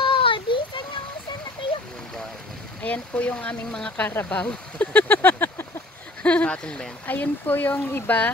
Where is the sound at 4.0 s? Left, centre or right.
Left.